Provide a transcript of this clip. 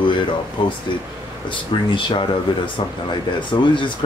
it or posted a screenshot of it or something like that. So it's just